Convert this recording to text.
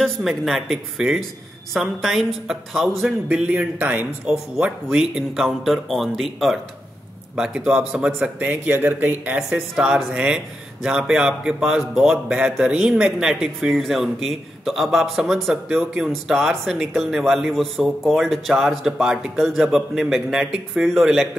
Magnetic fields sometimes 1,000 billion times of what we encounter on the earth. बाकी तो आप समझ सकते हैं कि अगर कई ऐसे स्टार्स हैं जहां पे आपके पास बहुत बेहतरीन मैग्नेटिक फील्ड्स हैं उनकी, तो अब आप समझ सकते हो कि उन स्टार से निकलने वाली वो so called charged particle जब अपने मैग्नेटिक फील्ड और इलेक्ट्रिक